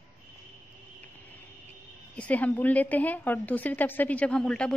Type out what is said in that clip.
इसे हम बुन लेते हैं और दूसरी तरफ से भी जब हम उल्टा बुन।